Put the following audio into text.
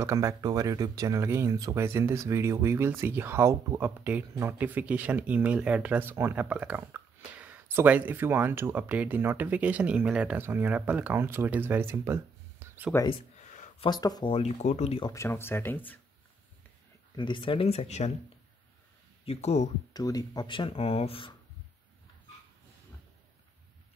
Welcome back to our YouTube channel again. So guys, in this video we will see how to update notification email address on Apple account. So guys, if you want to update the notification email address on your Apple account, so it is very simple. So guys, first of all, you go to the option of settings. In the settings section, you go to the option of